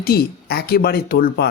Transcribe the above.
একেবারে তোলপাড়।